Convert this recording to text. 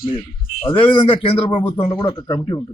లేదు. అదేవిధంగా కేంద్ర ప్రభుత్వంలో కూడా ఒక కమిటీ ఉంటుంది.